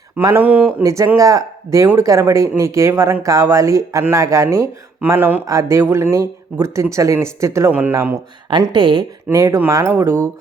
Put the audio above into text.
మనము నిజంగా దేవుడు కనబడి నీకేం వరం కావాలి అన్నా కానీ మనం ఆ దేవుళ్ళని గుర్తించలేని స్థితిలో ఉన్నాము. అంటే నేడు మానవుడు.